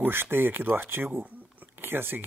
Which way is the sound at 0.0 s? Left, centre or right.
Right.